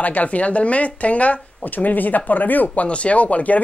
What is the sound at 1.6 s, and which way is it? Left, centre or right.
Speech, left.